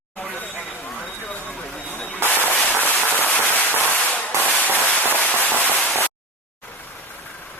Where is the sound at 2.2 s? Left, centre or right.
Left.